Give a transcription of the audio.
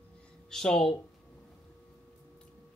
So.